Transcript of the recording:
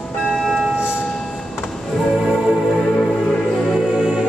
(no speech)